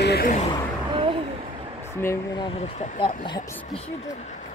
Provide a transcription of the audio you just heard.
Gördün mü? Bizim evin arkadaşlar. Ya Allah hepsi. Üşüdüm.